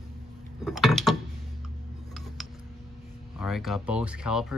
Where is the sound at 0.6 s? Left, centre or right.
Centre.